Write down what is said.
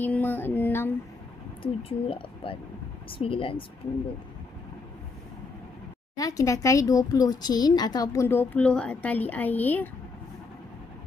5, 6, 7, 8, 9, 10. Kita kait 20 chain ataupun 20 tali air.